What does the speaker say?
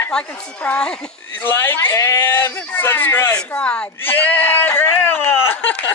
Like and subscribe. Like and subscribe. Subscribe. Yeah, Grandma.